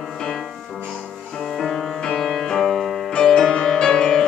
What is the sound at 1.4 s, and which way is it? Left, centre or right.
Music, centre.